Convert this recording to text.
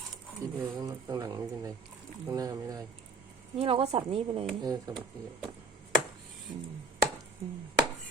ที่เดียวข้างหลังไม่เป็นไรข้างหน้าไม่ได้ นี่เราก็สับนี่ไปเลย เออสับปะรด อืม